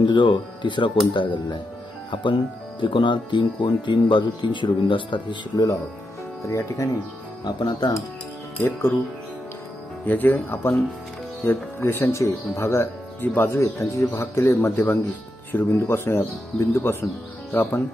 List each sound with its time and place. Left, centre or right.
0.0 s speech: left
6.4 s speech: left
7.4 s speech: left
8.6 s speech: left
10.0 s speech: left